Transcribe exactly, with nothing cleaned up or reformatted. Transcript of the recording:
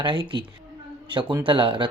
आहे की शकुंतला.